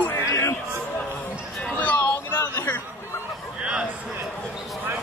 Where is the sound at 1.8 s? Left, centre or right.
Left.